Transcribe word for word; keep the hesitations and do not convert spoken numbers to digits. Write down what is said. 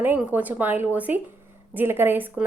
ఇంకొంచెం ఆయిల్ పోసి జీలకర్ర వేసుకున్నాను.